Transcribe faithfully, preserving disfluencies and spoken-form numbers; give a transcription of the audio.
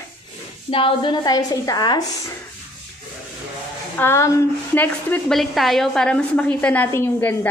Now, doon na tayo sa itaas. Um, next week, balik tayo para mas makita natin yung ganda.